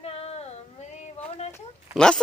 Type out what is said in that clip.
নাম রে বাবা, নাচো। নাচ।